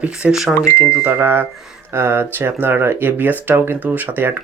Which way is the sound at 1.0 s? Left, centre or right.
Right.